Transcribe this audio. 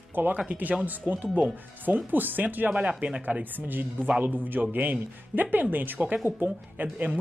Coloca aqui que já é um desconto bom. Se for 1% já vale a pena, cara, em cima do valor do videogame. Independente, qualquer cupom é